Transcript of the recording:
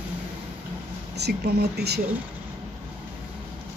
Sigpamati siya oh.